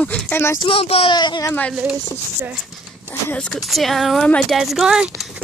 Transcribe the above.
And my small brother and my little sister. Let's go see where my dad's going.